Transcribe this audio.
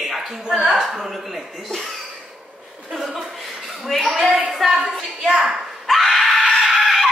I can't go to the hospital looking like this. Wait, wait, stop. Yeah.